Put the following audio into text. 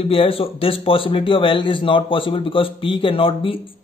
Be here. So this possibility of L is not possible because P cannot be.